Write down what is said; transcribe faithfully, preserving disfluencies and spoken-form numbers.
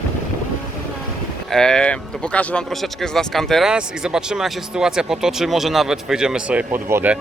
E, to pokażę Wam troszeczkę z Las Canteras i zobaczymy, jak się sytuacja potoczy, może nawet wejdziemy sobie pod wodę.